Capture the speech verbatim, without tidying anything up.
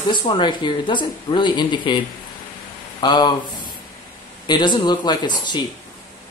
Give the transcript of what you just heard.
This one right here, it doesn't really indicate of, it doesn't look like it's cheap.